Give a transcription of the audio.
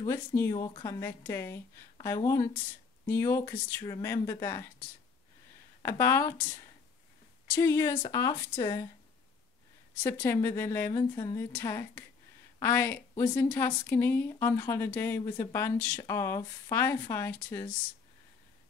With New York on that day. I want New Yorkers to remember that. About 2 years after September the 11th and the attack, I was in Tuscany on holiday with a bunch of firefighters.